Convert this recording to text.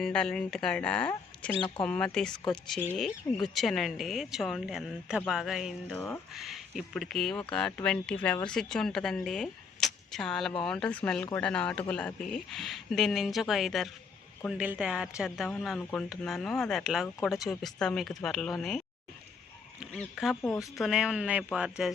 వాళ్ళ ఇంటికాడ చిన్న కొమ్మ తీసుకొచ్చి గుచ్చానండి. చూడండి ఎంత బాగా అయిందో. ఇప్పటికి ఒక 20 ఫ్లవర్స్ ఇచ్చి ఉంటుందండి. చాలా బాగుంటుంది స్మెల్ కూడా, నాటు గులాబీ. దీని నుంచి ఒక 5-6 కుండీలు తయారు చేద్దామని అనుకుంటున్నాను. అది ఎట్లాగో కూడా చూపిస్తాను మీకు త్వరలోనే. ఇంకా పూస్తూనే ఉన్నాయి పారిజాత.